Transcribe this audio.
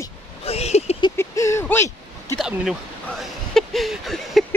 Uy! Kita mo ninyo.